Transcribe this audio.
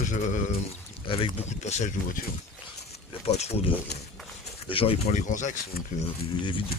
Avec beaucoup de passages de voitures. Il n'y a pas trop de. Les gens ils prennent les grands axes, donc ils évitent de